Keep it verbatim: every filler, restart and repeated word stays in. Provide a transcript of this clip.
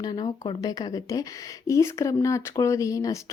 ನಾವು ಕೊಡಬೇಕಾಗುತ್ತೆ. ಈ ಸ್ಕ್ರಬ್ನ ಹಚ್ಕೊಳ್ಳೋದು ಏನು ಅಷ್ಟು.